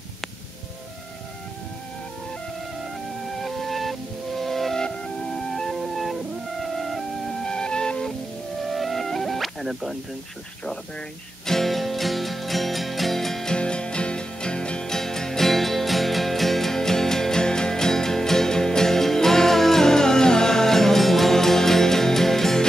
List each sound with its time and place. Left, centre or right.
2.8 s music: centre
4.7 s music: centre
5.8 s music: centre
7.4 s music: centre
8.6 s music: centre
11.4 s music: centre
13.5 s music: left